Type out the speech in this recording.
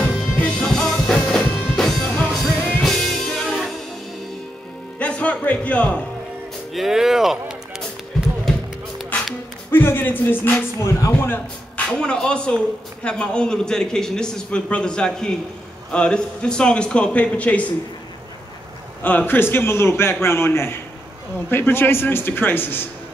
It's a heartbreak. It's a heartbreaker. That's heartbreak, y'all. Yeah. We're gonna get into this next one. I wanna also have my own little dedication. This is for Brother Zaki. This song is called Paper Chasing. Chris, give him a little background on that. Paper Chasing? Mr. Crisis.